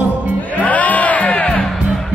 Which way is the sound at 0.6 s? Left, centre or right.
Left.